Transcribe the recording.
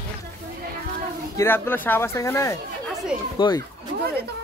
কিরে আব্দুল্লাহ, সাপ আছে এখানে? আছে। কই?